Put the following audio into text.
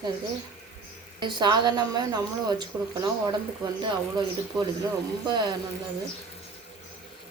சாதாரணமாக நம்மளும் வச்சு கொடுக்கலாம். உடம்புக்கு வந்து அவ்வளோ இடுப்பு வலிக்கெல்லாம் ரொம்ப நல்லது.